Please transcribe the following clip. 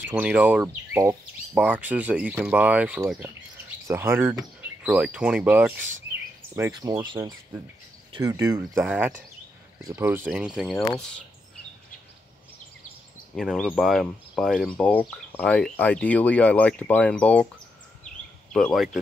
$20 bulk boxes that you can buy for like it's 100 for like 20 bucks. It makes more sense to do that as opposed to anything else. You know, to buy it in bulk. Ideally I like to buy in bulk, but like the